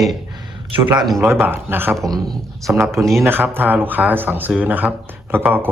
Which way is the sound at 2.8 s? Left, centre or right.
Right.